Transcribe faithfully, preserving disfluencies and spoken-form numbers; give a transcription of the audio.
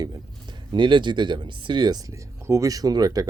নেবেন, নিলে জিতে যাবেন। সিরিয়াসলি খুবই সুন্দর একটা।